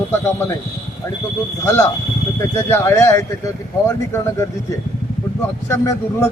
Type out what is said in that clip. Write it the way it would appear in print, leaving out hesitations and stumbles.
होता कामा नये आणि तो जो झाला तर त्याच्या ज्या आळ्या आहेत त्याच्यावरती फवारणी करणं गरजेचे आहे. पण तो अक्षम्य दुर्लक्ष.